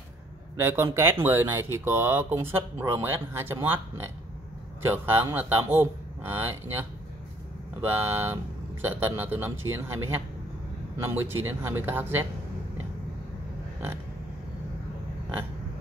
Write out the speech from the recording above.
Đây, con KS10 này thì có công suất RMS 200W này, trở kháng là 8 ohm. Đấy nhá. Và dải tần là từ 59 đến 20 Hz, 59 đến 20 kHz. Đấy. Đấy.